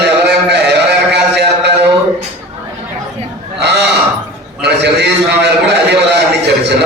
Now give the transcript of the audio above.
ఎవరు వెనకాల చేస్తారు? మన చిరంజీవి స్వామి గారు కూడా అదే ఉదాహరణ ఇచ్చారు. చిన్న.